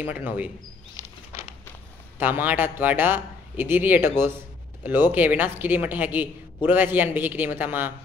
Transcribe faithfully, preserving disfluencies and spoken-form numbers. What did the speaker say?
නොවේ. තමාටත් වඩා ඉදිරියට ගොස් ලෝකය වෙනස් කිරීමට හැකි පුරවැසියන් බිහි කිරීම තමා.